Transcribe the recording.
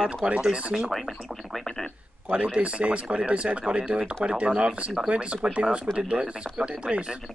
45, 46, 47, 48, 49, 50, 51, 52, 53.